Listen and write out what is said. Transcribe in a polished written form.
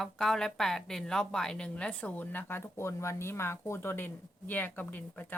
9 และ 8 เด่นรอบบ่าย 1 และ 0 นะคะ ทุกคนวันนี้มาคู่ตัวเด่นแยกกับเด่นประจำ